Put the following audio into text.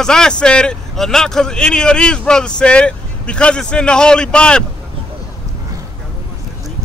I said it, or not because any of these brothers said it, because it's in the Holy Bible.